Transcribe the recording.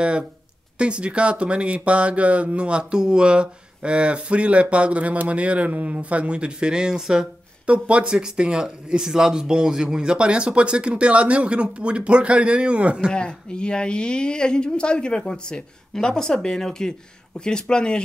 Tem sindicato, mas ninguém paga, não atua, freela é pago da mesma maneira, não faz muita diferença. Então pode ser que tenha esses lados bons e ruins apareçam, ou pode ser que não tenha lado nenhum, que não mude porcaria nenhuma. É, e aí a gente não sabe o que vai acontecer. Não dá pra saber, né, o que eles planejam.